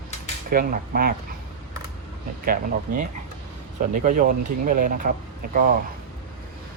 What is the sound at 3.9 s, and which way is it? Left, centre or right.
Speech, right.